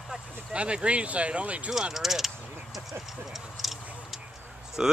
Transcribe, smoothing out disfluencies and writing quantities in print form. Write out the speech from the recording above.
On the green side, only two on the red. So.